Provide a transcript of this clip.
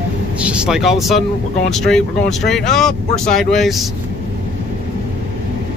It's just like all of a sudden we're going straight, we're going straight. Oh, we're sideways.